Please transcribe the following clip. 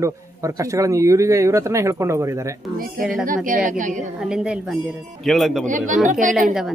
ಅವ್ರ ಕಷ್ಟಗಳನ್ನು ಇವ್ರ ಹತ್ರನೇ ಹೇಳ್ಕೊಂಡು ಹೋಗೋರಿದ್ದಾರೆ. ಕೇರಳದ ಮದುವೆ ಆಗಿದ್ದೀವಿ, ಅಲ್ಲಿಂದ ಇಲ್ಲಿ ಬಂದಿರೋದು. ಕೇರಳದಿಂದ ಬಂದಿರೋದು. ಕೇರಳದಿಂದ.